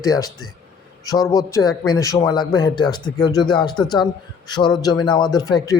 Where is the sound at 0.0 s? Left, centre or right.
Centre.